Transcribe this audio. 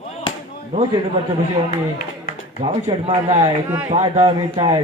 No चेंडू पंच भुसे यांनी ग्राउंड शॉट मारलाय. एकूण 5 धावा मिळत आहे.